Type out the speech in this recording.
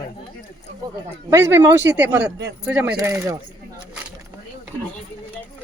बैस बाई मावशी, ते परत तुझ्या मैत्रिणीजवळ.